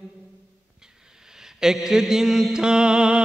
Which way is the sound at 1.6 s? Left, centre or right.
Centre.